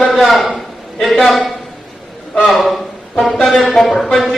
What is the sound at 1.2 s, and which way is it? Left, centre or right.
Speech, centre.